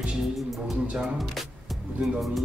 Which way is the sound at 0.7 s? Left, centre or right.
Centre.